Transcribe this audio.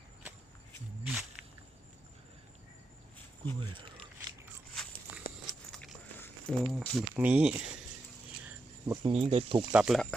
กล้วย บักมี บักมีก็ถูกตัดแล้ว